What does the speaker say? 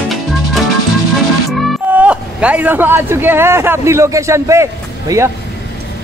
Guys हम आ चुके हैं अपनी लोकेशन पे। भैया।